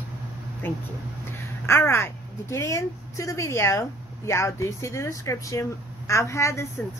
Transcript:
Thank you. Alright, to get into the video, y'all do see the description. I've had this since